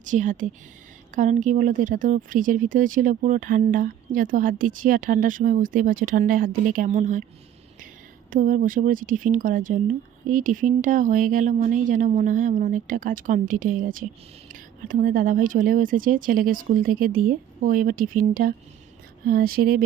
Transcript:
হাতে, কারণ কি বলো তো, এটা তো ফ্রিজের ভিতরে ছিল, পুরো ঠান্ডা, যত হাত দিচ্ছি, আর ঠান্ডার সময় বুঝতেই পারছো ঠান্ডায় হাত দিলে কেমন হয়। তো এবার বসে পড়েছি টিফিন করার জন্য। এই টিফিনটা হয়ে গেল মানেই যেন মনে হয় আমার অনেকটা কাজ কমপ্লিট হয়ে গেছে। আর তোমাদের দাদাভাই চলেও এসেছে ছেলেকে স্কুল থেকে দিয়ে, ও এবার টিফিনটা সেরে।